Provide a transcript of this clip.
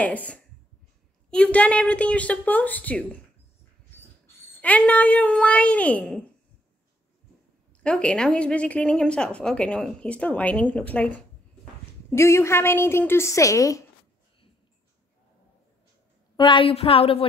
You've done everything you're supposed to. And now you're whining. Okay, now he's busy cleaning himself. Okay, no, he's still whining, looks like. Do you have anything to say? Or are you proud of what